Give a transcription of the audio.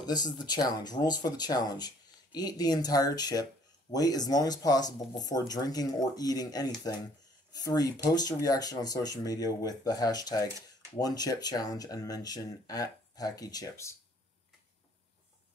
This is the challenge. Rules for the challenge. Eat the entire chip. Wait as long as possible before drinking or eating anything. 3. Post your reaction on social media with the hashtag #OneChipChallenge and mention @PakiChips.